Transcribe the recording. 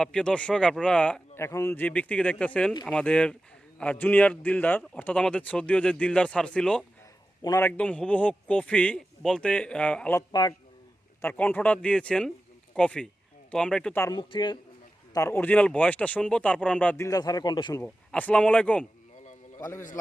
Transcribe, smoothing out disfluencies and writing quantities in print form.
প্রিয় দর্শক, আপনারা এখন যে ব্যক্তিকে দেখতেছেন আমাদের জুনিয়র দিলদার, অর্থাৎ আমাদের সদ্য যে দিলদার স্যার ছিল, ওনার একদম হুবহু কফি বলতে আল্লাহ পাক তার কণ্ঠটা দিয়েছেন কফি। তো আমরা একটু তার মুখ থেকে তার অরিজিনাল ভয়েসটা শুনবো, তারপর আমরা দিলদার স্যারের কণ্ঠ শুনবো। আসসালামু আলাইকুম।